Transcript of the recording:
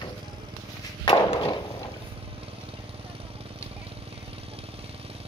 (no speech)